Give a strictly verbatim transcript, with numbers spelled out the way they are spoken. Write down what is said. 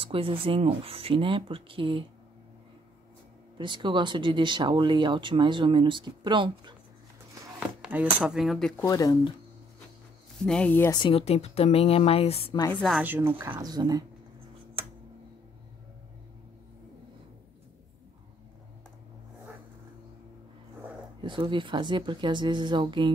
Coisas em off, né? Porque por isso que eu gosto de deixar o layout mais ou menos que pronto. Aí eu só venho decorando, né? E assim o tempo também é mais, mais ágil no caso, né? Resolvi fazer porque às vezes alguém